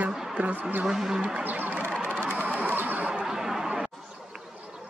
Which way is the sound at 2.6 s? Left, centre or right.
Right.